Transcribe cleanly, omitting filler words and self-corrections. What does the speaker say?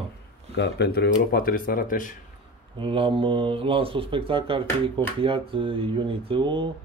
Că pentru Europa trebuie să arate așa. L-am suspectat că ar fi copiat Unit-ul.